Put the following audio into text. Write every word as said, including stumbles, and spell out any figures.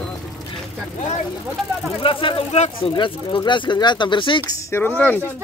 Congrats sir, congrats. Congrats, congrats, congrats. Number six, si Ronron.